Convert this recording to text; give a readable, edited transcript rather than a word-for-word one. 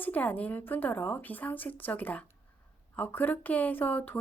사실이 아닐 뿐더러 비상식적이다. 그렇게 해서.